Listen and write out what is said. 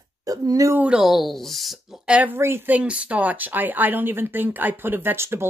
Noodles, everything starch. I don't even think I put a vegetable.